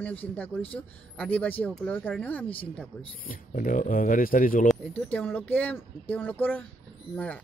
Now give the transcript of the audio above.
চিন্তা কৰিছোঁ, আদিবাসীসকলৰ কাৰণেও আমি চিন্তা কৰিছোঁ। গাড়ী চাড়ী জ্বলোৱা এইটো তেওঁলোকে তেওঁলোকৰ।